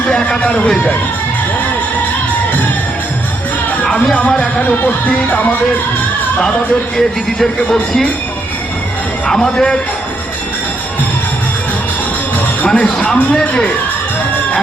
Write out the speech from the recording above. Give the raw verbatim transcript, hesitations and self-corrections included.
একাকার হয়ে যায়। আমি আমার এখানে উপস্থিত আমাদের দাদাদেরকে, দিদিদেরকে বলছি, আমাদের মানে সামনে যে।